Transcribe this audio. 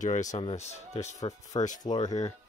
Joists on this first floor here.